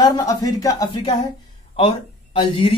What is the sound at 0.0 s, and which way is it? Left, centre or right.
Speech, centre.